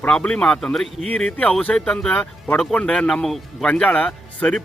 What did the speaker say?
Problem ಆತಂದ್ರೆ ಈ ರೀತಿ ಔಷಧಿ ತಂದು ಹೊಡ್ಕೊಂಡು ನಮ್ಮ ಗೊಂಜಾಳ ಸರಿ.